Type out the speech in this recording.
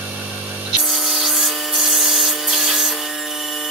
(no speech)